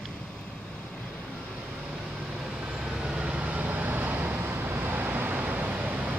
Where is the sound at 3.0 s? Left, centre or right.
Centre.